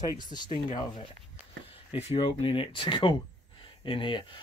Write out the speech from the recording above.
Takes the sting out of it if you're opening it to go in here.